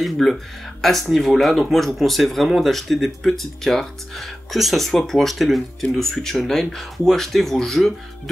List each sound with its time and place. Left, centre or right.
0.0 s speech: centre